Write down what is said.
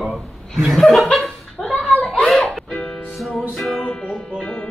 好大壓力啊！修修補補。